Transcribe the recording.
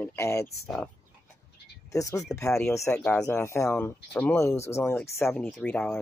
And add stuff. This was the patio set, guys, that I found from Lowe's. It was only like $73.